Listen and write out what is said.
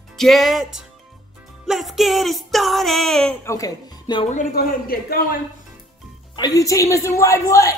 Let's get it started. Okay, now we're gonna go ahead and get going. Are you team Mr. Right What?